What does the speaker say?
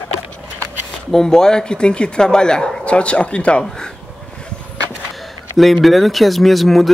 Vambora que tem que trabalhar. Tchau, tchau, quintal. Lembrando que as minhas mudas